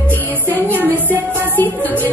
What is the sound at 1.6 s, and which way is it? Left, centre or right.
Music, left.